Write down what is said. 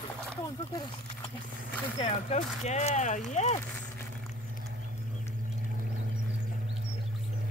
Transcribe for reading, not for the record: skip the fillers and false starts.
Go on, go get it. Yes, good girl, go girl, yes.